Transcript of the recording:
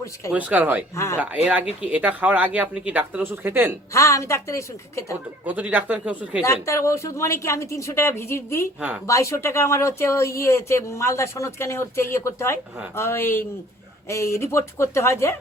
পরিষ্কার। পরিষ্কার হয়। হ্যাঁ। তা এর আগে কি, এটা খাওয়ার আগে আপনি কি ডাক্তার ওষুধ খেতেন? হ্যাঁ, আমি ডাক্তারের ওষুধ খেতাম। কতটি ডাক্তার ওষুধ খেয়েছেন? ডাক্তার ওষুধ মানে কি, আমি 300 টাকা ভিজিট দিই, 2200 টাকা আমার হচ্ছে ওই ইয়ে হচ্ছে মালদা সনদখানে হচ্ছে ইয়ে করতে হয়, ওই এই রিপোর্ট করতে হয় যে।